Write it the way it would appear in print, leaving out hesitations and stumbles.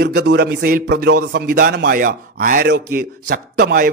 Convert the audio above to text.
ദീർഘദൂര മിസൈൽ പ്രതിരോധ സംവിധാനമായ ആരോയ്ക്ക് ശക്തമായ